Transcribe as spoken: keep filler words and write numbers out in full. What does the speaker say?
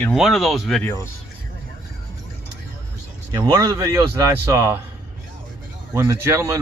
In one of those videos, in one of the videos that I saw, when the gentleman